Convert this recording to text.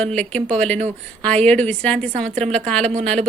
లెక్కింపవలెను. ఆ 7 విశ్రాంతి సంవత్సరముల కాలము.